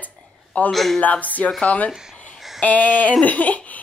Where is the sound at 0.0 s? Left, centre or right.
Left.